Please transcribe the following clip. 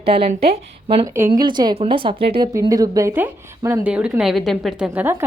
పెట్టాలంటే మనం ఎంగిలి చేయకుండా సపరేట్గా పిండి రుబ్బి అయితే మనం దేవుడికి నైవేద్యం పెడతాం కదా.